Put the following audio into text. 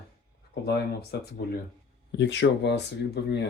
Вкладаємо все цибулею. Якщо у вас відбивні